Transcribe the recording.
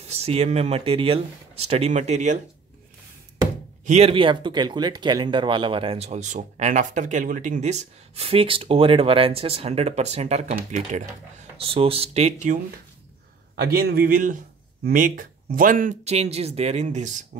CMA material, study material. Here we have to calculate Calendarwala variance also. And after calculating this, fixed overhead variances 100% are completed. So stay tuned. Again, we will make one change is there in this.